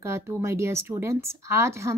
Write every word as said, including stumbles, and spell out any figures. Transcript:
To my dear students, आज हम।